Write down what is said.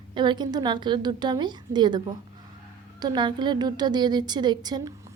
এবার কিন্তু নারকেলের দুধটা আমি দিয়ে দেবো। তো নারকেলের দুধটা দিয়ে দিচ্ছি, দেখছেন।